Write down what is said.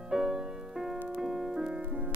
(no speech)